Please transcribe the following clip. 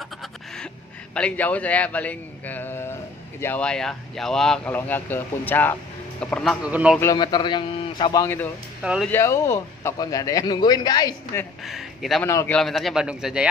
Paling jauh saya paling ke Jawa ya, Jawa kalau nggak ke Puncak. Nggak pernah ke 0 km yang Sabang itu, terlalu jauh. Toko nggak ada yang nungguin guys. Kita mah 0 kilometernya Bandung saja ya.